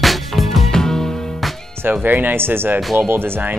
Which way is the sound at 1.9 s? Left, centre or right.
Right.